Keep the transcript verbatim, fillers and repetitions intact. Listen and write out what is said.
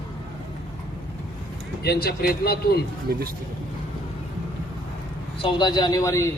यांच्या प्रयत्नातून चौदा जानेवारी.